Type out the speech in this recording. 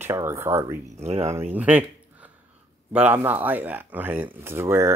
Tarot card readings, you know what I mean? But I'm not like that. Right? To where